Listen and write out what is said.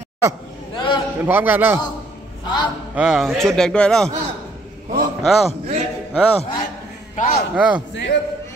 ขึ้นพร้อมกันแล้ว ชุดเด็กด้วยแล้ว เอา เอา เอา